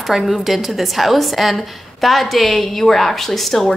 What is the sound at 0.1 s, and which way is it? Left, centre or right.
A woman's voice, centre.